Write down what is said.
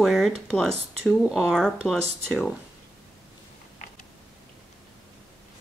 Squared plus 2r plus 2.